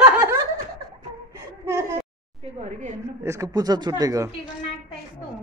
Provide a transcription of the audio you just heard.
यसको पुच्छर छुटेको। नाक त यस्तो।